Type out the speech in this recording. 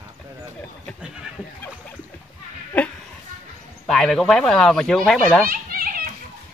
Tài mày có phép hay không mà chưa có phép rồi đó.